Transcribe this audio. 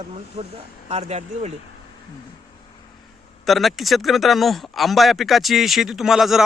म्हणून थोडंसं अर्धे अर्धे वडे. तर नक्कीच शेतकरी मित्रांनो, आंबा या पिकाची शेती तुम्हाला जर